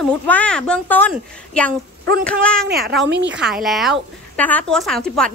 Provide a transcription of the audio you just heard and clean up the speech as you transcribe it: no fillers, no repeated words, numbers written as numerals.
มมติว่าเบื้องต้นอย่างรุ่นข้างล่างเนี่ยเราไม่มีขายแล้วนะคะ ตัว 30 วัตต์